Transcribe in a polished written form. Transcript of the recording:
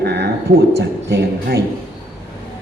หาผู้จัดแจงให้